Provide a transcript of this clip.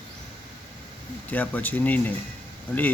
ત્યાં પછી નિર્ણય. અને.